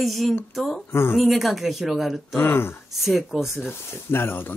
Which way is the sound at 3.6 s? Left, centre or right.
Left.